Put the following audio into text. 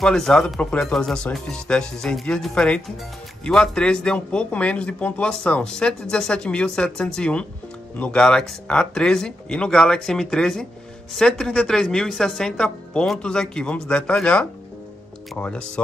Atualizado, procurei atualizações, fiz testes em dias diferentes e o A13 deu um pouco menos de pontuação, 117.701 no Galaxy A13 e no Galaxy M13, 133.060 pontos aqui. Vamos detalhar. Olha só.